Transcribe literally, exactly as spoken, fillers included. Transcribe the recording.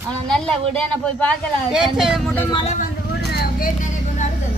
ஆனா நல்ல வீடு, என்ன போய் பார்க்கலாம். கேட் செய்த மட்டும் மழை வந்து வீடு கேட் நிறைய கொண்டு அழுது.